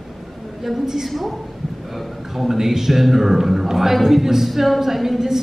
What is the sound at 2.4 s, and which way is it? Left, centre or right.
A woman's voice, centre.